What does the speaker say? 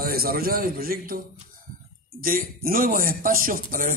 Desarrollar el proyecto de nuevos espacios para el